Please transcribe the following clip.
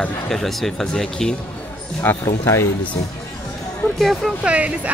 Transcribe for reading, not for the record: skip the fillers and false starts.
Sabe o que a Joyce veio fazer aqui? Afrontar eles, ó. Por que afrontar eles?